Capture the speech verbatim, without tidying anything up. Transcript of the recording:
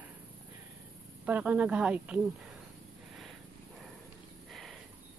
Para kang nag-hiking.